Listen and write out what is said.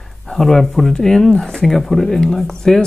How do I put it in? I think I put it in like this.